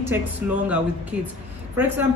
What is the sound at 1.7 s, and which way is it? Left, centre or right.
Speech, centre.